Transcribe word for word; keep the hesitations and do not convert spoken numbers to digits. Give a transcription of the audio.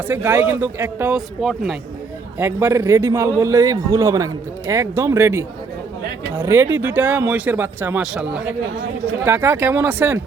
আছে, গায়ে কিন্তু একটাও স্পট নাই, একবারে রেডি মাল বললেই ভুল হবে না কিন্তু, একদম রেডি রেডি দুইটা মহিষের বাচ্চা মাশাল্লাহ। কাকা কেমন আছেন?